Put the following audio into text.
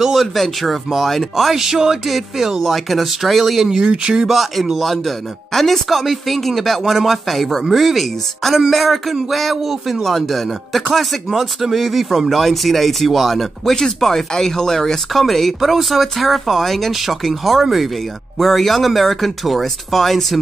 Adventure of mine, I sure did feel like an Australian YouTuber in London. And this got me thinking about one of my favourite movies, An American Werewolf in London, the classic monster movie from 1981, which is both a hilarious comedy, but also a terrifying and shocking horror movie, where a young American tourist finds